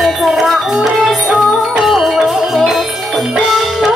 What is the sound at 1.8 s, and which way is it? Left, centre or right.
Music, centre.